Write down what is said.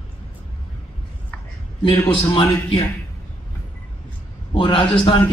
मेरे को सम्मानित किया और राजस्थान।